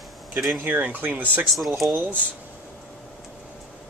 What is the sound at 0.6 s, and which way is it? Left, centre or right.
Speech, right.